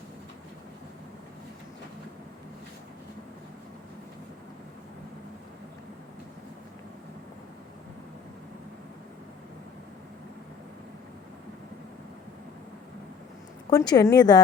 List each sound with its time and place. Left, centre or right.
13.7 s a woman's voice: centre